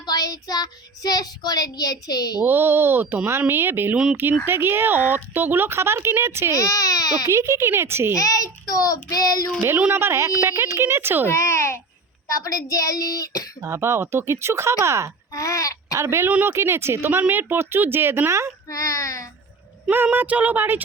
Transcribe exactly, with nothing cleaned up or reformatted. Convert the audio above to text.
পয়সা শেষ করে দিয়েছে। ও, তোমার মেয়ে বেলুন কিনতে গিয়ে অতগুলো খাবার কিনেছে? হ্যাঁ। তো কি কি কিনেছে? এই তো বেলুন। বেলুন আবার এক প্যাকেট কিনেছো? হ্যাঁ, তারপরে জেলি। বাবা, অত কিছু খাবার! হ্যাঁ। আর বেলুনও কিনেছে। তোমার মেয়ের প্রচুর জেদ না? হ্যাঁ। মা মা, চলো বাড়ি।